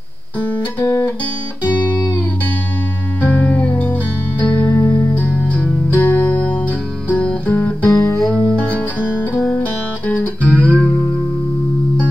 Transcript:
(no speech)